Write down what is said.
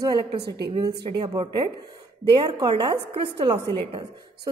Piezoelectricity, we will study about it. They are called as crystal oscillators. So